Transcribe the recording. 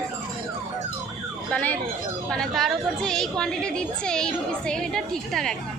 মানে মানে তার উপর যে এই কোয়ান্টিটি দিচ্ছে এই রুপিসে, এটা ঠিকঠাক একদম।